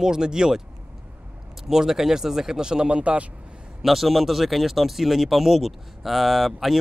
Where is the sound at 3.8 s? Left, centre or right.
Centre.